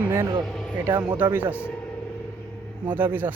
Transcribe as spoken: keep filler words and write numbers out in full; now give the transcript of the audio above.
Main road, এটা মোদাবি যাচ্ছে, মোদাবি যাচ্ছে।